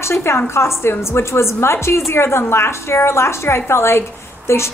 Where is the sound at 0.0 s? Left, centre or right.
Left.